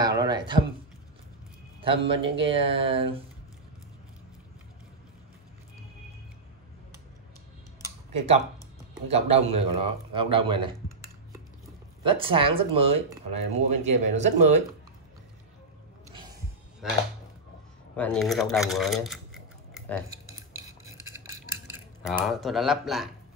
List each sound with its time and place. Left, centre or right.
0.0 s a sound: centre
1.8 s a man's voice: centre
9.0 s speech: right
12.0 s speech: centre
16.8 s speech: centre
20.3 s cutlery: centre
22.2 s speech: centre